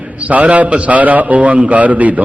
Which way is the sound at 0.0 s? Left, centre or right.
Right.